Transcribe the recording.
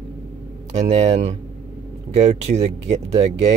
And then go to the